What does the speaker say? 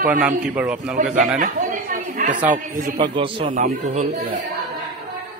নাম কি বাৰু আপোনালোকে জানেনে? এতিয়া চাওক, এইজোপা গছৰ নামটো হ'ল এয়া।